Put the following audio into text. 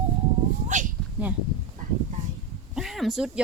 เนี่ย ตายตาย งามสุดย